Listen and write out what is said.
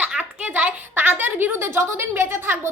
আটকে যায়, তাদের বিরুদ্ধে যতদিন বেঁচে থাকবো।